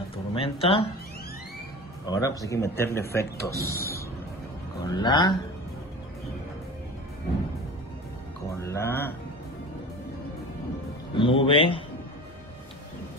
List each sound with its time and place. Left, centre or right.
0.1 s speech: centre
2.0 s speech: centre
8.5 s speech: centre
11.1 s speech: centre